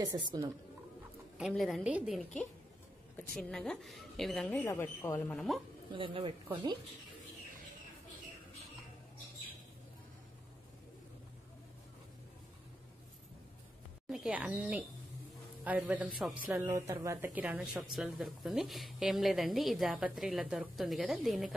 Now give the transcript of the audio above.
చేసేసుకుందాం. ఏం లేదండి, దీనికి ఒక చిన్నగా ఈ విధంగా ఇలా పెట్టుకోవాలి మనము. ఈ విధంగా పెట్టుకొని మనకి అన్ని ఆయుర్వేదం షాప్స్లలో, తర్వాత కిరాణా షాప్స్లలో దొరుకుతుంది. ఏం లేదండి, ఈ జాపత్రి ఇలా దొరుకుతుంది కదా, దీన్ని.